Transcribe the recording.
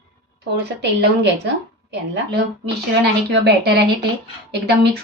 थोडंसं तेल लावून घ्यायचं पॅनला. आपलं मिश्रण आहे किंवा बॅटर आहे ते एकदम मिक्स.